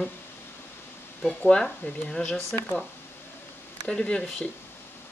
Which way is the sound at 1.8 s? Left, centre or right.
Centre.